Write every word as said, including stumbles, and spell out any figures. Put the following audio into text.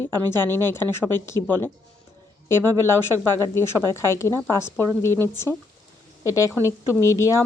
আমি জানি না এখানে সবাই কি বলে। এভাবে লাউ শাক বাগার দিয়ে সবাই খায় কিনা। পাঁচফোড়ন দিয়ে নিচ্ছি। এটা এখন একটু মিডিয়াম।